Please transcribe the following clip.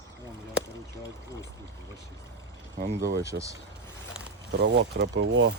Вон, я, короче, ось тут розчистив. А ну давай сейчас. Трава, крапива.